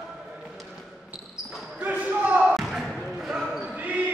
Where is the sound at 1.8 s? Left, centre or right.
Right.